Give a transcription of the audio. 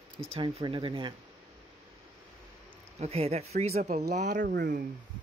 It's time for another nap. Okay, that frees up a lot of room.